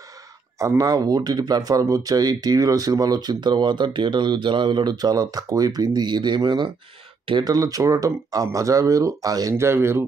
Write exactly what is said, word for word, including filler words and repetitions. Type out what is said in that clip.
అన్న ఓటీటీ ప్లాట్ఫామ్లు వచ్చాయి, టీవీలో సినిమాలు వచ్చిన తర్వాత థియేటర్లకు జనాలు వెళ్ళడం చాలా తక్కువైపోయింది. ఏదేమైనా థియేటర్లో చూడటం ఆ మజా వేరు, ఆ ఎంజాయ్ వేరు.